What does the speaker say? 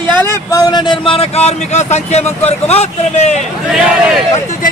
చేయాలి. భవన నిర్మాణ కార్మికుల సంక్షేమం కొరకు మాత్రమే. ఖర్చు.